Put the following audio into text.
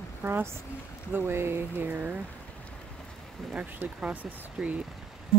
Across the way here, we actually cross a street.